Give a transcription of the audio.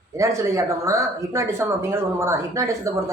என்னன்னு சொல்லி கேட்டோம்னா, ஹிப்னாட்டிசம் அப்படிங்கிறது உண்மை தான். ஹிப்னாட்டிசத்தை பொறுத்த.